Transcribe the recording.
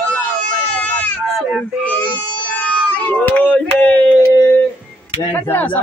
Hoje, Cadê essa?